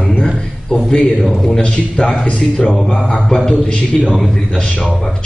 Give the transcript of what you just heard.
ovvero una città che si trova a 14 km da Shobak.